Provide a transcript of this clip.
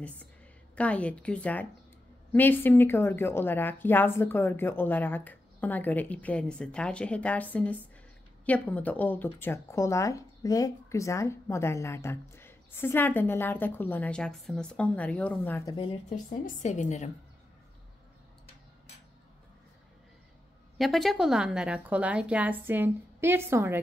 Gayet güzel. Mevsimlik örgü olarak, yazlık örgü olarak ona göre iplerinizi tercih edersiniz. Yapımı da oldukça kolay ve güzel modellerden. Sizler de nelerde kullanacaksınız onları yorumlarda belirtirseniz sevinirim. Yapacak olanlara kolay gelsin. Bir sonraki